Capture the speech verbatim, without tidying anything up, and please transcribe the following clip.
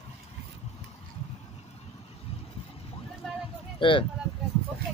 É.